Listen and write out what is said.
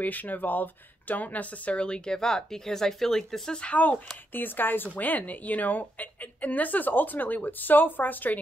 Evolve. Don't necessarily give up, because I feel like this is how these guys win, you know, and this is ultimately what's so frustrating.